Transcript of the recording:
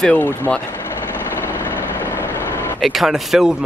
Filled my